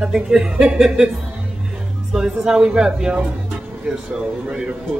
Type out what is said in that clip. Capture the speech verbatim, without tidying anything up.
I think it is. So this is how we rep, yo. Yeah, so we're ready to pull.